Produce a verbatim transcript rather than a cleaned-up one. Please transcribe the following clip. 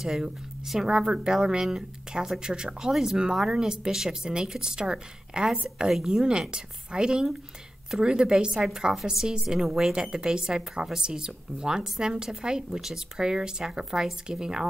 To Saint Robert Bellarmine Catholic Church, or all these modernist bishops, and they could start as a unit fighting through the Bayside Prophecies in a way that the Bayside Prophecies wants them to fight, which is prayer, sacrifice, giving all.